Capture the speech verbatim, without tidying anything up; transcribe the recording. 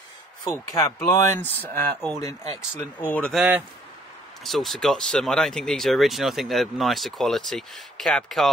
Full cab blinds, uh, all in excellent order there. It's also got some, I don't think these are original, I think they're nicer quality cab carpet.